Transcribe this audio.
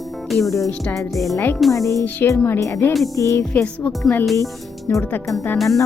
ಈ ವಿಡಿಯೋ ಇಷ್ಟ ಆದರೆ ಲೈಕ್ ಮಾಡಿ, ಶೇರ್ ಮಾಡಿ. ಅದೇ ರೀತಿ ಫೇಸ್ಬುಕ್ನಲ್ಲಿ ನೋಡ್ತಕ್ಕಂಥ ನನ್ನ.